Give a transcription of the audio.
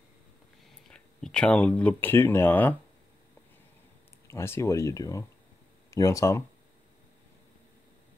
You're trying to look cute now, huh? I see what you're doing. You want some?